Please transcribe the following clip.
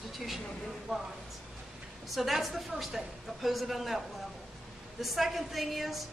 Substitution of any lines. So that's the first thing, oppose it on that level. The second thing is,